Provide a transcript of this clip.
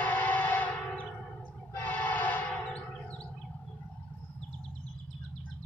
(no speech)